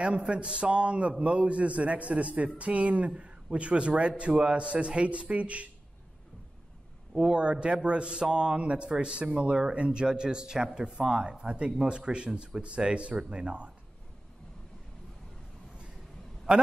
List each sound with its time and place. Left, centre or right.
0.0 s a man's voice: right
7.2 s a man's voice: right